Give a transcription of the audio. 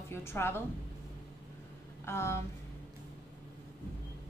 Your travel.